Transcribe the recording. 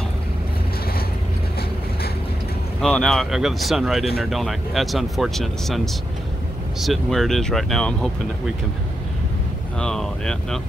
Oh, now I've got the sun right in there, don't I? That's unfortunate. The sun's sitting where it is right now. I'm hoping that we can, oh yeah, no.